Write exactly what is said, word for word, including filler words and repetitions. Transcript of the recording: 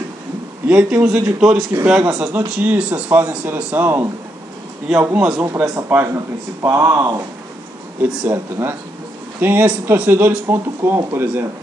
E aí tem uns editores que pegam essas notícias, fazem seleção, e algumas vão para essa página principal, etcétera, né? Tem esse torcedores ponto com, por exemplo.